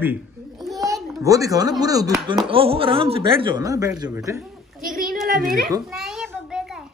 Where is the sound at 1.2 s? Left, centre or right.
Centre.